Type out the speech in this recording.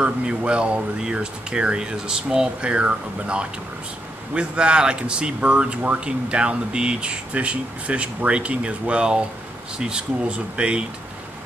Served me well over the years to carry is a small pair of binoculars. With that, I can see birds working down the beach, fish breaking as well, see schools of bait.